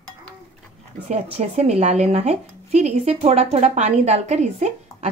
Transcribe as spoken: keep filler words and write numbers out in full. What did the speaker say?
इसे अच्छे से मिला लेना है। फिर इसे थोड़ा थोड़ा पानी डालकर इसे।